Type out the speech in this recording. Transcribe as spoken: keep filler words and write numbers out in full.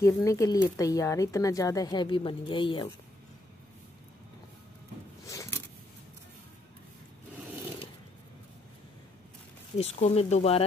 गिरने के लिए तैयार, इतना ज़्यादा हैवी बन गया ये अब। इसको मैं दोबारा।